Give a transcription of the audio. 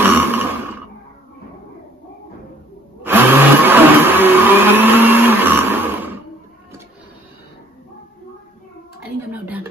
I think I'm now done.